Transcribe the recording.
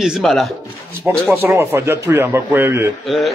Zimala. Spokesperson waffe ajja tuyamba ku ebyo.